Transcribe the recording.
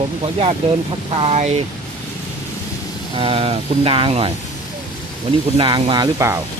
ผมขออนุญาตเดินทักทาย คุณนางหน่อย วันนี้คุณนางมาหรือเปล่า